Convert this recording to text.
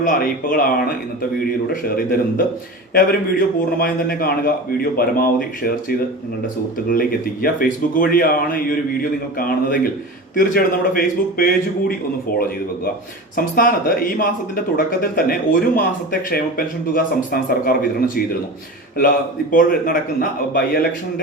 അറിയിപ്പുകളാണ് ഇന്നത്തെ വീഡിയോയിലൂടെ ഷെയർ ചെയ്ത് തരുന്നത്. ഏവരും വീഡിയോ പൂർണ്ണമായും തന്നെ കാണുക. വീഡിയോ പരമാവധി ഷെയർ ചെയ്ത് നിങ്ങളുടെ സുഹൃത്തുക്കളിലേക്ക് എത്തിക്കുക. ഫേസ്ബുക്ക് വഴിയാണ് ഈ ഒരു വീഡിയോ നിങ്ങൾ കാണുന്നതെങ്കിൽ തീർച്ചയായിട്ടും നമ്മുടെ ഫേസ്ബുക്ക് പേജ് കൂടി ഒന്ന് ഫോളോ ചെയ്ത് വെക്കുക. സംസ്ഥാനത്ത് ഈ മാസത്തിന്റെ തുടക്കത്തിൽ തന്നെ ഒരു മാസത്തെ ക്ഷേമ പെൻഷൻ തുക സംസ്ഥാന സർക്കാർ വിതരണം ചെയ്തിരുന്നു. ഇപ്പോൾ നടക്കുന്ന ബൈ ഇലക്ഷന്റെ